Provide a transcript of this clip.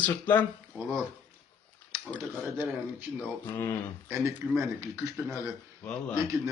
Sırtlan? Olur. Orada Karadere'nin içinde o enikli menikli, iki üç tane Vallahi. İki.